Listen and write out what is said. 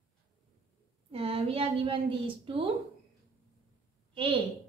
We are given these two. A.